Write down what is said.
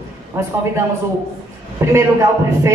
Nós convidamos em primeiro lugar o prefeito.